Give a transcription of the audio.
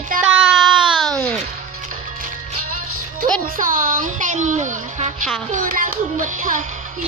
ต้อง ถูก2เต็ม1นะคะ ค่ะ คือเราถูกหมดค่ะ